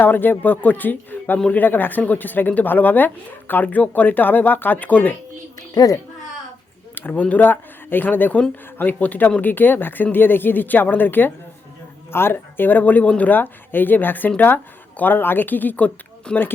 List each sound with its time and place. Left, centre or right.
0.0 s speech: left
6.9 s speech: left
16.3 s speech: centre